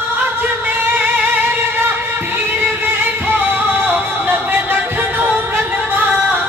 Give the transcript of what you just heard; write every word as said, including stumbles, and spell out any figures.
अजमेर दा पीर वेखो, नब्बे लख नूं कलमा।